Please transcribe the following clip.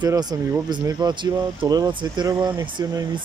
Ktorá sa mi vôbec nepáčila, to Lela Ceterová, nech si o nej myslí.